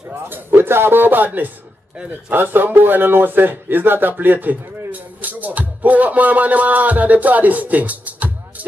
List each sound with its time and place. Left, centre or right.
0.1 s a man's voice: right
2.3 s music: right